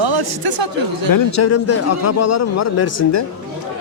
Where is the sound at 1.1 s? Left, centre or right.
Left.